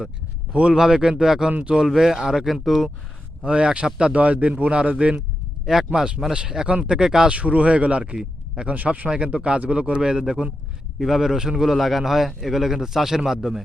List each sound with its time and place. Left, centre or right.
0.5 s a man's voice: right
0.8 s a man's voice: centre
3.4 s a man's voice: right
4.1 s speech: right
5.6 s a man's voice: centre
6.7 s a man's voice: right
7.0 s a man's voice: centre
7.3 s speech: right
9.0 s a man's voice: right
11.0 s a man's voice: centre